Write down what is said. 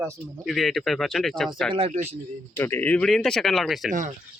ఇది 85% HF. Second lactation ఇది. Okay, ఇప్పుడు ఇంత సెకండ్ లాక్టేషన్.